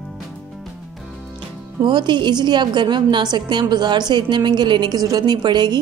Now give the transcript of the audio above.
बहुत ही इजीली आप घर में बना सकते हैं, बाज़ार से इतने महंगे लेने की ज़रूरत नहीं पड़ेगी।